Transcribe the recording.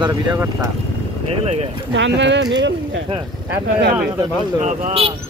Video করতাম। ধান মেরে নিয়ে গেল। ভালো।